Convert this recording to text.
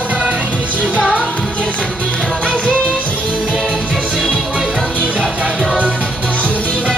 一起来迎接胜利哟。爱心。新年就是因为统一家加油，是你们。